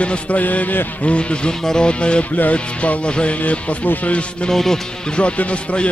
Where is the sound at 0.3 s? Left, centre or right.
Left.